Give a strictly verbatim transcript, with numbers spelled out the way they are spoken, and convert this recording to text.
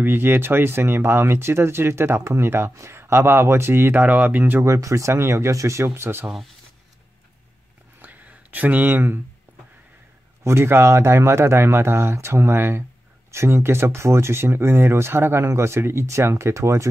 위기에 처해 있으니 마음이 찢어질 듯 아픕니다. 아바 아버지, 이 나라와 민족을 불쌍히 여겨 주시옵소서. 주님, 우리가 날마다 날마다 정말 주님께서 부어주신 은혜로 살아가는 것을 잊지 않게 도와주시옵소서.